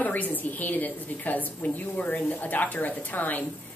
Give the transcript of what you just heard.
Of the reasons he hated it is because when you were a doctor at the time,